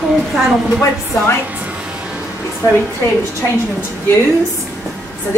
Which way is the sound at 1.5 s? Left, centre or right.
Centre.